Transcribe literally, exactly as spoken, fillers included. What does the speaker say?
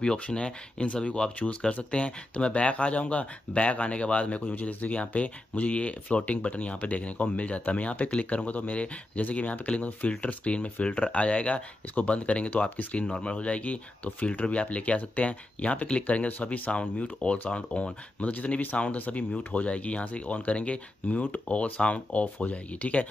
भी ऑप्शन है, इन सभी को आप चूज़ कर सकते हैं। तो मैं बैक आ जाऊंगा। बैक आने के बाद मेरे को मुझे जैसे कि यहाँ पे मुझे ये फ्लोटिंग बटन यहाँ पे देखने को मिल जाता है। मैं यहाँ पे क्लिक करूँगा तो मेरे जैसे कि मैं यहाँ पे क्लिक करूँगा तो फिल्टर स्क्रीन में फिल्टर आ जाएगा। इसको बंद करेंगे तो आपकी स्क्रीन नॉर्मल हो जाएगी। तो फिल्टर भी आप लेके आ सकते हैं। यहाँ पे क्लिक करेंगे तो सभी sound mute all sound on, मतलब जितने भी साउंड है सभी म्यूट हो जाएगी। यहाँ से ऑन करेंगे mute all sound of हो जाएगी, ठीक है।